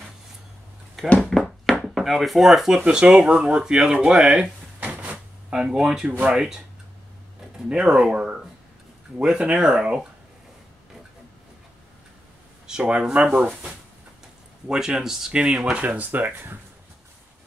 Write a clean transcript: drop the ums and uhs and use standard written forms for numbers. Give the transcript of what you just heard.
Okay. Now before I flip this over and work the other way, I'm going to write narrower with an arrow so I remember which end's skinny and which end's thick.